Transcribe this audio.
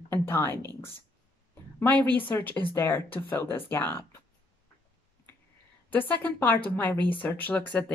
and timings. My research is there to fill this gap. The second part of my research looks at the